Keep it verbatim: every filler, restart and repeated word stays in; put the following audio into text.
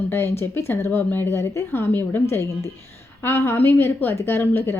ఉంటాయని చెప్పి చంద్రబాబు నాయుడు గారు అయితే హామీ ఇవ్వడం జరిగింది. ఆ హామీ మేరకు అధికారంలోకి.